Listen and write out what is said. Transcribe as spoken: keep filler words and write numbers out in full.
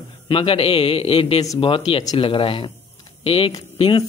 मगर ये ये ड्रेस बहुत ही अच्छी लग रहा है। ये एक पिंक।